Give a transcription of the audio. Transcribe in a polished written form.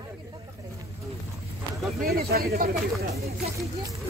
नहीं, पकड़िए।